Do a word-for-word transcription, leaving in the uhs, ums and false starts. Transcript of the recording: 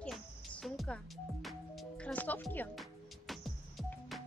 Сумка, кроссовки.